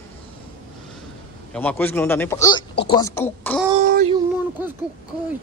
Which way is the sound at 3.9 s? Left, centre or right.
Centre.